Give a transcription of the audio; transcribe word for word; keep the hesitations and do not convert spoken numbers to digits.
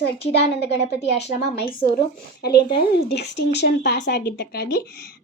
ಸಚ್ಚಿದಾನಂದ ಗಣಪತಿ ಆಶ್ರಮ, ಮೈಸೂರು, ಅಲ್ಲಿ distinction pass ಆಗಿದ್ದಕ್ಕಾಗಿ.